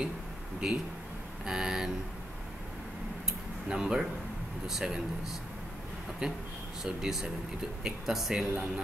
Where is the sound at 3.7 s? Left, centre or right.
Centre.